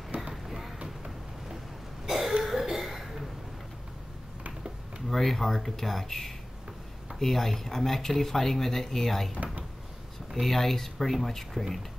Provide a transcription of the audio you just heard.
Very hard to catch. AI. I'm actually fighting with an AI. So AI is pretty much trained.